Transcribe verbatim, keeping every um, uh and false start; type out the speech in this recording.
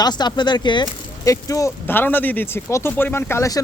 Just আপনাদেরকে একটু ধারণা দিয়ে দিচ্ছি কত পরিমাণ কালেকশন।